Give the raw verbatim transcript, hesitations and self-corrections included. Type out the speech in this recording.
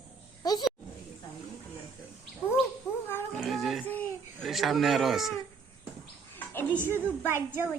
এই যে এই সামনে আরো আছে। এটি শুধু বাজ্য।